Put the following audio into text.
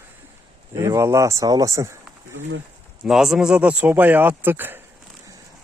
Eyvallah, sağ olasın. Nazımıza da sobaya attık.